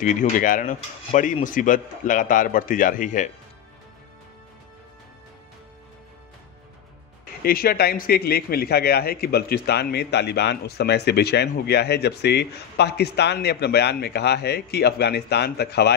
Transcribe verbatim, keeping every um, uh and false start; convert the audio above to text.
गतिविधियों के कारण बड़ी मुसीबत लगातार बढ़ती जा रही है। एशिया टाइम्स के एक लेख में लिखा गया है कि बलूचिस्तान में तालिबान उस समय से बेचैन हो गया है जब से पाकिस्तान ने अपने बयान में कहा है कि अफगानिस्तान तक हवाई।